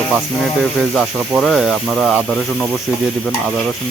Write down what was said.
5 মিনিটে পেঁয়াজ আসার পরে আপনারা আদা রসুন অবশ্যই দিয়ে দিবেন। আদা রসুন।